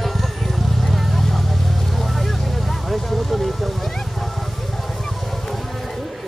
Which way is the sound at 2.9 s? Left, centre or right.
Centre.